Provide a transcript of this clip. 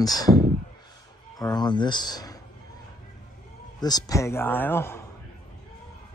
Are on this peg aisle.